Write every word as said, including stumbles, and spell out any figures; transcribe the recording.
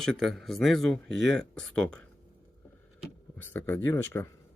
Бачите, знизу є сток. Ось така дірочка.